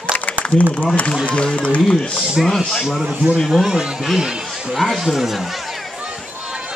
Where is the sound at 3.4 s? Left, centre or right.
Centre.